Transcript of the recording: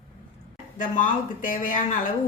இந்த மாவுக்கு தேவையான அளவு.